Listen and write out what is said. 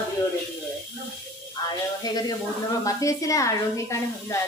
দুয়োৰে দুয়োৰে। আৰু সেই গতিকে বহুত দিনৰ পৰা মাতি আছিলে আৰু সেইকাৰণে ভাবিলোঁ।